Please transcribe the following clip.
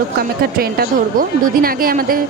কামাখ্যা ট্রেনটা ধরবো। দুদিন আগে আমাদের